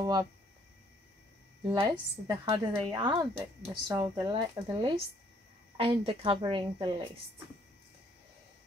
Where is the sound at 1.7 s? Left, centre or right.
Centre.